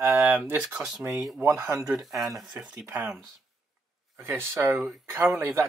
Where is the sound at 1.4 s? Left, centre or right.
Right.